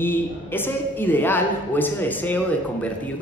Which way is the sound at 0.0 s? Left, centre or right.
Centre.